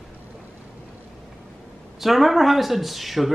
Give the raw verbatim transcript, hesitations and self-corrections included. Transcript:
So remember how I said sugar?